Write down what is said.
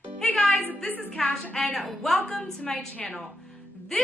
Hey guys, this is Cash and welcome to my channel. This